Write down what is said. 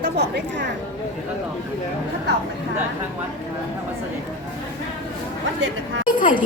ต้องบอกด้วยค่ะ ถ้าตอบนะคะ ข้างวัด วัดเสด็จ วัดเด็ดนะคะ ไข่